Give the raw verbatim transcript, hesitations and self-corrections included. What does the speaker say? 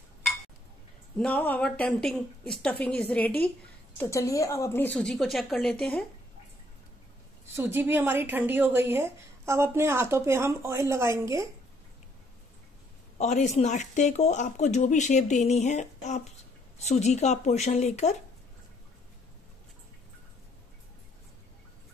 Now our tempting stuffing is ready. तो चलिए अब अपनी सूजी को चेक कर लेते हैं। सूजी भी हमारी ठंडी हो गई है। अब अपने हाथों पे हम ऑयल लगाएंगे और इस नाश्ते को आपको जो भी शेप देनी है आप सूजी का पोर्शन लेकर।